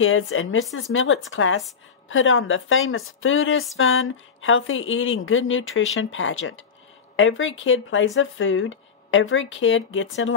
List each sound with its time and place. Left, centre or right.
0.0 s speech: left